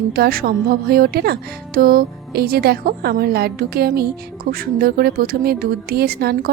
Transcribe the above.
তো আর সম্ভব হয়ে ওঠে না। তো এই যে দেখো, আমার লাড্ডুকে আমি খুব সুন্দর করে প্রথমে দুধ দিয়ে স্নান।